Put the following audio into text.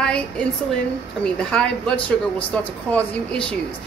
The high blood sugar will start to cause you issues.